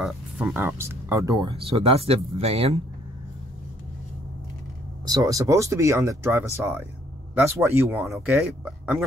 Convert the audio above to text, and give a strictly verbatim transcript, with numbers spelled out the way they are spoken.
From out outdoor. So that's the van. So it's supposed to be on the driver's side. That's what you want, okay? But I'm gonna